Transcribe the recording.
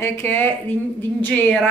Che è l'injera.